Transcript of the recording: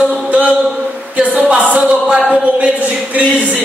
Lutando, que estão passando, ó Pai, por momentos de crise.